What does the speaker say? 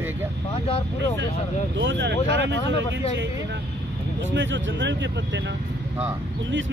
क्या? 5000 पूरे हो गए सर। 2018 में जो वैकेंसी आई थी ना, उसमें जो जनरल के पद थे ना, हाँ, 19।